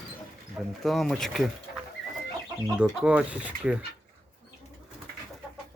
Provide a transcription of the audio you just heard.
Бентамочки, індокачечки.